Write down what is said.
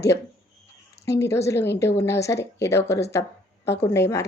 ఇన్ని రోజులు వింటూ ఉన్నా సరే ఏదో ఒక రోజు తప్పకుండా ఈ మార్గం.